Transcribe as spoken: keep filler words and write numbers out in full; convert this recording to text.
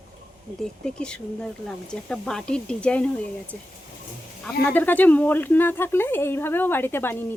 দেখতে কি সুন্দর লাগছে, একটা বাটির ডিজাইন হয়ে গেছে। আপনাদের কাছে মোল্ড না থাকলে এইভাবেও বাড়িতে বানিয়ে নিতে।